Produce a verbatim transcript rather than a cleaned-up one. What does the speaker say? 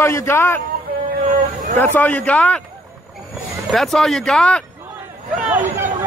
All you got? That's all you got? That's all you got?